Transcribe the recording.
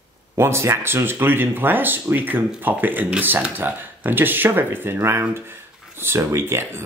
Once the Axome's glued in place, we can pop it in the centre and just shove everything round so we get